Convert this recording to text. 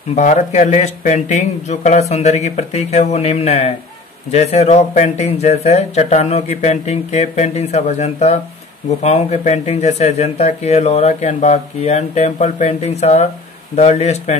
भारत के earliest painting जो कला सौंदर्य की प्रतीक है वो निम्न है, जैसे रॉक पेंटिंग जैसे चट्टानों की painting, cave painting सब अजंता, गुफाओं के पेंटिंग जैसे अजंता की, एलोरा के, अनबाग की, and temple paintings are the earliest.